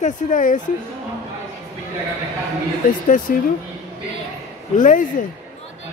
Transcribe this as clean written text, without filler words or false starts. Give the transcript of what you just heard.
Tecido é esse? Esse tecido? Laser.